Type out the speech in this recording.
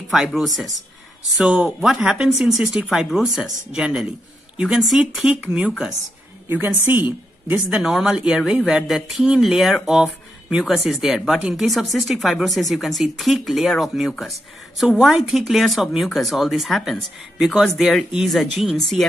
Fibrosis. So what happens in cystic fibrosis generally? You can see thick mucus. You can see this is the normal airway where the thin layer of mucus is there. But in case of cystic fibrosis, you can see thick layer of mucus. So why thick layers of mucus? All this happens because there is a gene